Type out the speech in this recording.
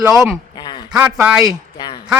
ลม จ้า ธาตุไฟ จ้า ธา